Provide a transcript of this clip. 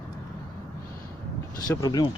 Тобто вся проблема.